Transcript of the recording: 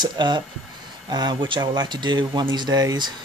Up, which I would like to do one of these days.